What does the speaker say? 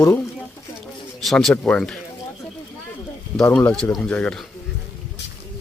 Sunset point, দারুণ লাগছে দেখুন জায়গাটা।